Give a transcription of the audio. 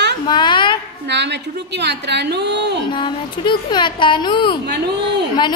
माँ। ना में छुटू की मात्रा नू। ना में छुटू की मात्रा नू। मनु। मनु।